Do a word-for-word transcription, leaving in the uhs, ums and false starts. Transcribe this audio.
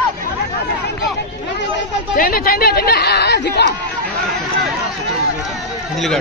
Chende chende chende. Hinjilicut.